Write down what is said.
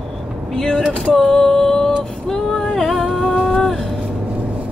Beautiful Florida.